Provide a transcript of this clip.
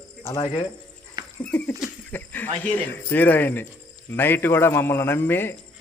అలాగే heroine night కూడా మమ్మల్ని నమ్మి.